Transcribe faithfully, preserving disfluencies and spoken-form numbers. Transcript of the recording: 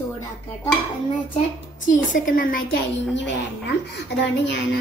ചൂടാക്കാം കേട്ടോ. എന്ന് വെച്ചാൽ ചീസൊക്കെ നന്നായിട്ട് അലിഞ്ഞ് വരണം. അതുകൊണ്ട് ഞാൻ.